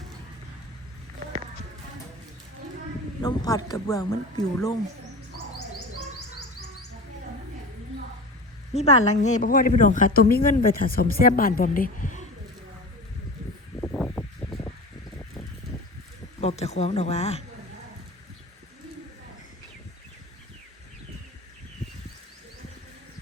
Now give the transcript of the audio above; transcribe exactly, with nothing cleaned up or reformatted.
ลมพัดกระเบื้องมันปลิวลง มีบ้านหลังใหญ่บ่พอเด้พี่น้องค่ะต้องมีเงินไปถ้าซ่อมแซมบ้านพร้อมเดะ บอกเจ้าของดอกว่า